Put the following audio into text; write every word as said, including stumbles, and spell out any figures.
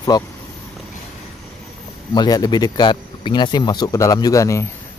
Vlog. Melihat lebih dekat, pingin sih masuk ke dalam juga nih.